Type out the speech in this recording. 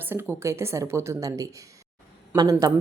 Cook అయితే సరిపోతుందండి. మనం దమ్.